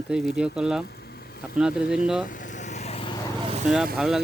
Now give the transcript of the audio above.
Video করলাম আপনাদের জন্য। আপনারা ভালো লাগলে।